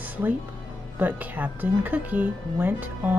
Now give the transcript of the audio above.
Sleep, but Captain Cookie went on.